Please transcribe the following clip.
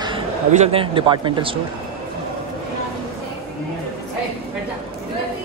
अभी चलते हैं डिपार्टमेंटल स्टोर।